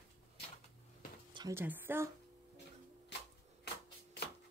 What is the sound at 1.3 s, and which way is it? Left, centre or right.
Speech, centre.